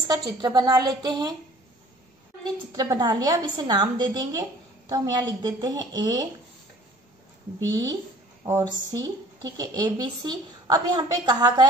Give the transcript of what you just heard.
इसका चित्र बना लेते हैं। हमने चित्र बना लिया, अब इसे नाम दे देंगे। तो हम यहाँ लिख देते हैं ए, बी और सी, ठीक है, A B C. अब यहाँ पे कहा गया।